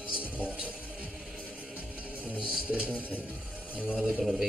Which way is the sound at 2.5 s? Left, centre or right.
Right.